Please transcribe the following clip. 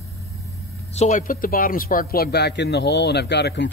So I put the bottom spark plug back in the hole, and I've got a